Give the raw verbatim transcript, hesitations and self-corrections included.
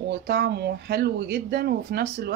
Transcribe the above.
وطعمه حلو جدا، وفي نفس الوقت.